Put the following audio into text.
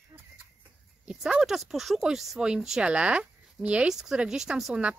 I cały czas poszukuj w swoim ciele miejsc, które gdzieś tam są.